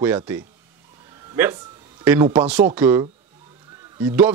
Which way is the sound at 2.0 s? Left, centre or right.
Centre.